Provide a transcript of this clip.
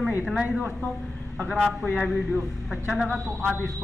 में इतना ही दोस्तों। अगर आपको यह वीडियो अच्छा लगा तो आप इसको।